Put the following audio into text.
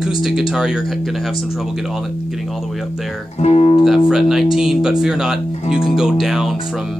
Acoustic guitar, you're going to have some trouble getting all the way up there to that fret 19, but fear not, you can go down from